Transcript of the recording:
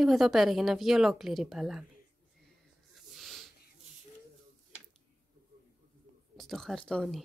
Λίγο εδώ πέρα για να βγει ολόκληρη η παλάμη. Στο χαρτόνι.